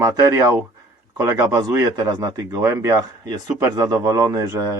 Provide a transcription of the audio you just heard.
Materiał. Kolega bazuje teraz na tych gołębiach. Jest super zadowolony, że